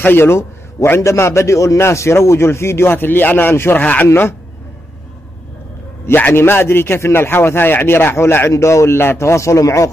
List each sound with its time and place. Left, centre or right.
0.0 s a man's voice: left
3.8 s speech: centre
4.1 s a man's voice: left
6.0 s a man's voice: left